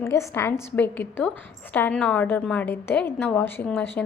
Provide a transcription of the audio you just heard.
ನನಗೆ ಸ್ಟ್ಯಾಂಡ್ಸ್ ಬೇಕಿತ್ತು, ಸ್ಟ್ಯಾಂಡನ್ನ ಆರ್ಡರ್ ಮಾಡಿದ್ದೆ. ಇದನ್ನ ವಾಷಿಂಗ್ ಮಷಿನ್.